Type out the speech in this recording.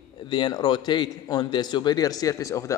Then rotate on the superior surface of the.